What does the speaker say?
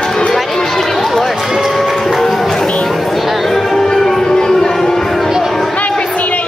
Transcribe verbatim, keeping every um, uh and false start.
Why didn't she do floor? Me. Um. Come on, Christina.